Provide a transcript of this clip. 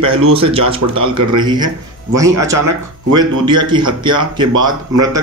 पहलुओं से जांच पड़ताल कर रही है। वहीं अचानक हुए दूधिया की हत्या के बाद मृतक